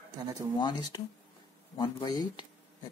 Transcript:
তাহলে তো 1:1/8।